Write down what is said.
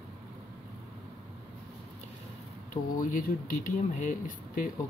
तो ये जो DTM है इस पे।